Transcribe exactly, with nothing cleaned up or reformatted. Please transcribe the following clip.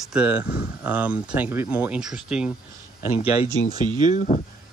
The um, tank a bit more interesting and engaging for you.